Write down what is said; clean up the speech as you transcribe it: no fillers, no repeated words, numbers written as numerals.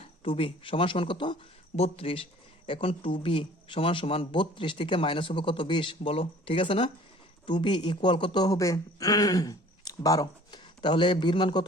Two B সমান সমান কত? 32। এখন টু বি সমান সমান 32 থেকে মাইনাস হবে কত? 20। বলো, ঠিক আছে না? Two B equal কত হবে? 12। তাহলে বির মান কত?